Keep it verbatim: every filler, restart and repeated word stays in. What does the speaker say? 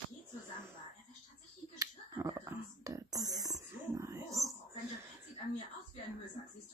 Oh, that's nice.